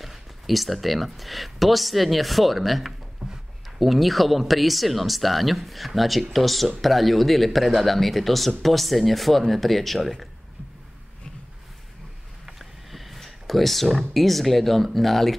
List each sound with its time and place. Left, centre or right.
0.0 s speech: centre
3.2 s a sound: centre
3.8 s speech: centre
12.4 s speech: centre